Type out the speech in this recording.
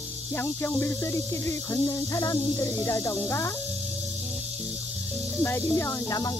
양평 물소리길을 걷는 사람들이라던가 주말이면 남한.